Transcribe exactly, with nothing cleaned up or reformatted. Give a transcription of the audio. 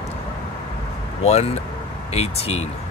one eighteen.